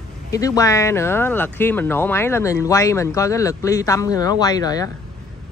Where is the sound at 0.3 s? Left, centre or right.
Centre.